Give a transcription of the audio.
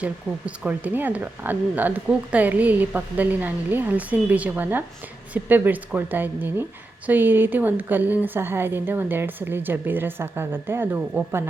ಕೂಗಿಸ್ಕೊಳ್ತೀನಿ. ಅದು ಕೂಗ್ತಾ ಇರಲಿ. ಇಲ್ಲಿ ಪಕ್ಕದಲ್ಲಿ ನಾನಿಲ್ಲಿ ಹಲಸಿನ ಬೀಜವನ್ನು ಸಿಪ್ಪೆ ಬಿಡಿಸ್ಕೊಳ್ತಾ ಇದ್ದೀನಿ. ಸೊ ಈ ರೀತಿ ಒಂದು ಕಲ್ಲಿನ ಸಹಾಯದಿಂದ ಒಂದೆರಡು ಸಲ ಜಬ್ಬಿದರೆ ಸಾಕಾಗುತ್ತೆ, ಅದು ಓಪನ್.